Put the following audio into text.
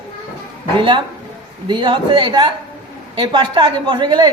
দিলাম, দিয়ে হচ্ছে এটা এই পাশটা আগে বসে গেলে।